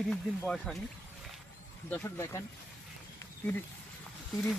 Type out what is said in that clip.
30 দিন বয়স হয়নি। দর্শক দেখেন, 30।